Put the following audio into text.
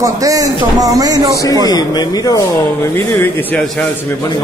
Contento, más o menos. Sí, me miro y ve que ya se me ponen.